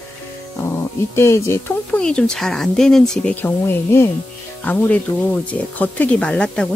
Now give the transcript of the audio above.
이때 이제 통풍이 좀 잘 안 되는 집의 경우에는 아무래도 이제 겉흙이 말랐다고